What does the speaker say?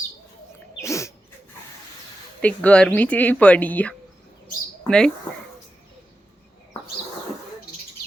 તે ગરમી જેવી પડી નહીં.